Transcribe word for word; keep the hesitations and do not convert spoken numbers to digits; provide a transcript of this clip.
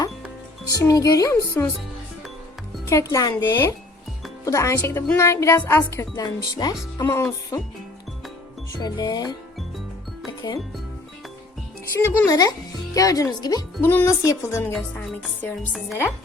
Şimdi görüyor musunuz? Köklendi. Bu da aynı şekilde. Bunlar biraz az köklenmişler ama olsun. Şöyle bakın. Şimdi bunları gördüğünüz gibi bunun nasıl yapıldığını göstermek istiyorum sizlere.